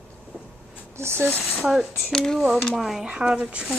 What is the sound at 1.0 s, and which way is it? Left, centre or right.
Speech, right.